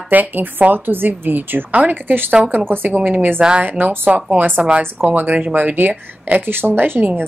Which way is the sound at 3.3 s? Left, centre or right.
Right.